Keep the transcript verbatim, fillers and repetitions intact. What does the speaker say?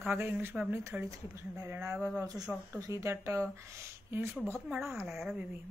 खा के इंग्लिश में अपनी thirty three percentile and I was also shocked to see that English में बहुत माड़ा हाल है यार अभी भी।